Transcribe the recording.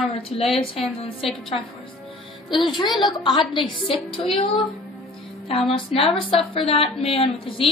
Armor to lay his hands on the sacred Triforce. Does the tree look oddly sick to you? Thou must never suffer that man with his